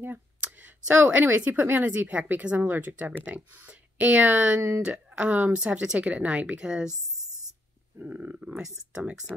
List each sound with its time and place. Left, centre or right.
0.0 s speech: right
4.6 s speech: right
4.8 s speech: centre
8.0 s speech: right